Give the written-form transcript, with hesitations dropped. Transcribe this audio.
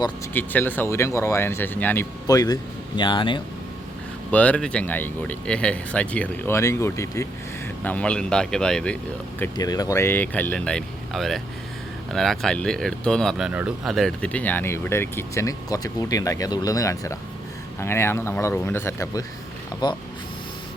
കുറച്ച് കിച്ചണിൽ സൗകര്യം കുറവായതിന് ശേഷം ഞാനിപ്പോൾ ഇത് ഞാൻ വേറൊരു ചങ്ങായിയും കൂടി സജീർ ഓനെയും കൂട്ടിയിട്ട് നമ്മൾ ഉണ്ടാക്കിയതായത് കെട്ടിയത്. ഇവിടെ കുറേ കല്ലുണ്ടായിന് അവരെ. അന്നേരം ആ കല്ല് എടുത്തോന്ന് പറഞ്ഞു എന്നോട്. അതെടുത്തിട്ട് ഞാൻ ഇവിടെ ഒരു കിച്ചണ് കുറച്ച് കൂട്ടി ഉണ്ടാക്കി, അത് ഉള്ളിൽ നിന്ന് കാണിച്ചു തരാം. അങ്ങനെയാണ് നമ്മളെ റൂമിന്റെ സെറ്റപ്പ്. അപ്പോൾ.